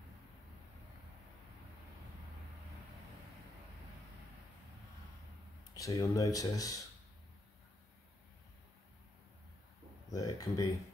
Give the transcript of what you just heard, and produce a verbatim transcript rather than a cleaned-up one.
So you'll notice that it can be